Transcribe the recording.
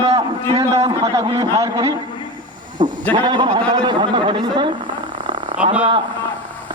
3 round ফাঁকা গুলি fire করি, যেখানে কোনো হতাহতের ঘটনা ঘটেনি স্যার। আমরা।